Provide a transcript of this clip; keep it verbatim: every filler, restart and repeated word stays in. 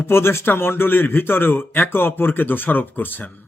উপদেষ্টা মণ্ডলীর ভিতরেও একে অপরকে দোষারোপ করছেন।